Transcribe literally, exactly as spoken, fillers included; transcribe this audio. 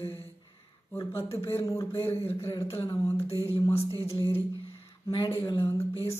ஒரு பத்து பேர் நூறு பேர் இருக்கிற இடத்துல நம்ம வந்து தைரியமாக ஸ்டேஜில் ஏறி மேடைகளில் வந்து பேச.